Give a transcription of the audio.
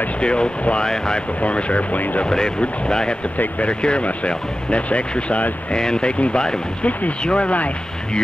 I still fly high-performance airplanes up at Edwards. I have to take better care of myself. That's exercise and taking vitamins. This is your life.